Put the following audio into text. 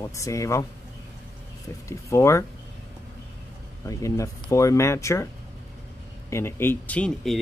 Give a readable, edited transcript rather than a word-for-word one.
Save 54. I get a 4 matcher and an 18. It